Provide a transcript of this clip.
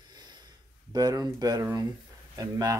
Bedroom, bedroom, and master.